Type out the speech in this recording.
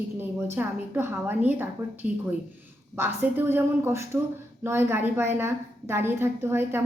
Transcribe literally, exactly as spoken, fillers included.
নেই, বলছে আমি একটু হাওয়া নিয়ে তারপর ঠিক হই। বাসেতেও যেমন কষ্ট নয়, গাড়ি পায় না, দাঁড়িয়ে থাকতে হয় তেমন।